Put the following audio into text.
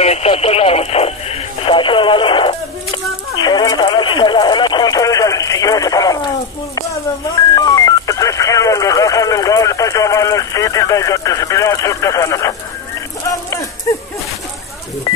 İstasyonlarımız. Sakin olalım. Çevremiz ana güzergahına kontrol edelim. Evet, tamam. Kurbanım Allah. 72 oldu efendim, Gazipaşa Mahallesi Seyit İlbey Caddesi, bina çöktü efendim.